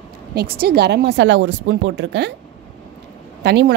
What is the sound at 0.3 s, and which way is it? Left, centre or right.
Speech, right.